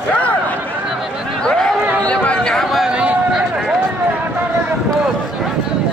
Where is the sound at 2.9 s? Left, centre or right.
Centre.